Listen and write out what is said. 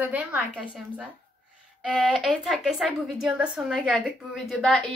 Değil mi arkadaşlarımıza? Evet arkadaşlar, bu videonun da sonuna geldik. Bu videoda